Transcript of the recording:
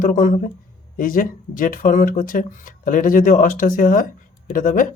কোণ হবে, এই যে জেড ফরম্যাট করছে, তাহলে এটা যদি অষ্টাশি হয়, এটা তবে।